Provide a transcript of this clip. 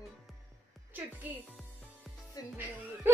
Chutki. Sindoor.